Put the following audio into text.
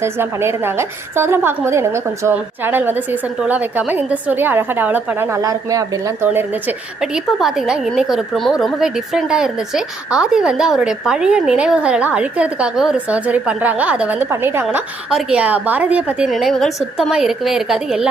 மெசேஜ்லாம் பண்ணியிருந்தாங்க. ஸோ அதெல்லாம் பார்க்கும்போது எனக்குமே கொஞ்சம் சேனல் வந்து சீசன் 2லாம் வைக்காம இந்த ஸ்டோரியை அழகாக டெவலப் பண்ணால் நல்லா இருக்குமே அப்படின்லாம் தோணிருந்துச்சு. பட் இப்போ பார்த்தீங்கன்னா இன்னைக்கு ஒரு ப்ரோமோ ரொம்பவே டிஃப்ரெண்ட்டாக இருந்துச்சு. ஆதி வந்து அவருடைய பழைய நினைவுகளெல்லாம் அழிக்கிறதுக்காகவே ஒரு சர்ஜரி பண்ணுறாங்க. அதை வந்து பண்ணிட்டாங்கன்னா அவருக்கு பாரதியை பற்றிய நினைவுகள் சுத்தமாக இருக்கவே இருக்காது. எல்லா